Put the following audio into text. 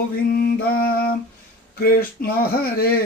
Govinda Krishna Hare.